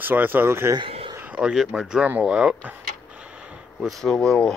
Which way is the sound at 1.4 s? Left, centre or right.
Centre.